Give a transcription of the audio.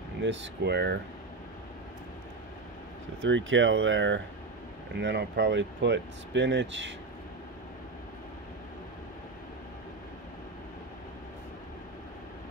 In this square. So 3 kale there, and then I'll probably put spinach.